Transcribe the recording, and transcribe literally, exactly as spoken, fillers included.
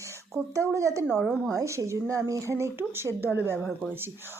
কোপ্তাগুলো যাতে নরম হয় সেই জন্য আমি এখানে একটু সেদ্ধ আলু ব্যবহার করেছি।